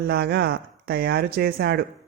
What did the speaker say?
లాగా తయారు చేశాడు.